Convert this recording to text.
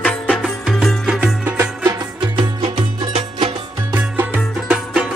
(no speech)